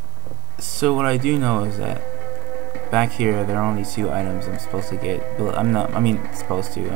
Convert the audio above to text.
So what I do know is that back here there are only two items I'm supposed to get, but I'm not, I mean supposed to.